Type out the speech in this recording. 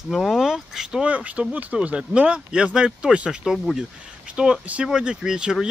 Но что будет, кто узнает. Но я знаю точно, что будет. Что сегодня к вечеру.